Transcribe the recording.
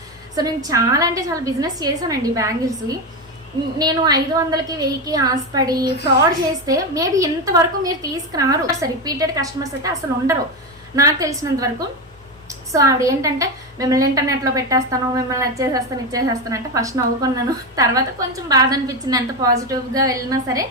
So నేను చాలా అంటే చాలా బిజినెస్ చేశానండి బ్యాంగిల్స్. నేను 500కి 1000కి ఆశపడి ఫ్రాడ్ చేస్తే మేబీ ఇంతవరకు మీరు తీసుకురారు. రిపీటెడ్ కస్టమర్స్ అయితే అసలు ఉండరు నాకు తెలిసినంత వరకు. సో ఆవిడ ఏంటంటే మిమ్మల్ని ఇంటర్నెట్లో పెట్టేస్తాను, మిమ్మల్ని అది చేసేస్తాను, ఇది చేసేస్తాను అంటే ఫస్ట్ నవ్వుకున్నాను. తర్వాత కొంచెం బాధ అనిపించింది, ఎంత పాజిటివ్గా వెళ్ళినా సరే.